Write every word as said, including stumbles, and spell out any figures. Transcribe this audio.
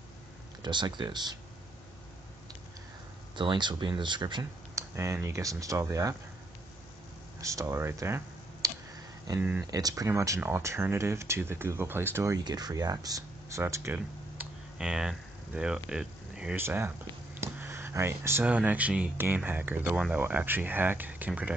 Just like this. The links will be in the description, and you guys install the app. Install it right there. And it's pretty much an alternative to the Google Play Store. You get free apps, so that's good. And it, here's the app. Alright, so next you need Game Hacker, the one that will actually hack Kim Kardashian.